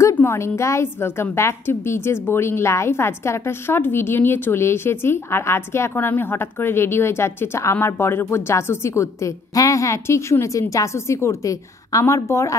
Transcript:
Good morning guys, welcome back to BJ's boring life. আজকে আর একটা short video নিয়ে চলে এসেছি। আর আজকে এখন আমি হঠাৎ করে রেডি হয়ে যাচ্ছি হচ্ছে আমার বরের উপর জাসুসি করতে। হ্যাঁ হ্যাঁ, ঠিক শুনেছেন, জাসুসি করতে। আমার বর।